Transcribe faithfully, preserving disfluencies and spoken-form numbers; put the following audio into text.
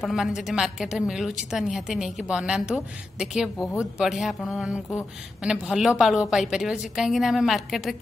ଆପଣମାନେ ଯଦି ମାର୍କେଟରେ ମିଳୁଛି ତ ନିହାତି ନେଇକି ବନାନ୍ତୁ, ଦେଖିବେ ବହୁତ ବଢ଼ିଆ ଆପଣମାନଙ୍କୁ ମାନେ ଭଲ ପାଳୁଅ ପାଇପାରିବେ। କାହିଁକିନା ଆମେ ମାର୍କେଟରେ।